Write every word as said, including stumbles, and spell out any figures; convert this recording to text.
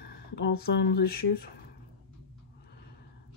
All thumbs issues.